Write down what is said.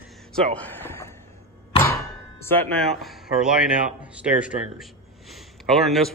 So, setting out or laying out stair stringers. I learned this